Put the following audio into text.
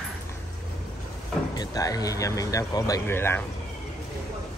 Hiện tại thì nhà mình đang có 7 người làm.